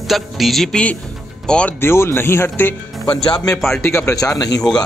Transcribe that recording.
तक डीजीपी और देओल नहीं हटते, पंजाब में पार्टी का प्रचार नहीं होगा।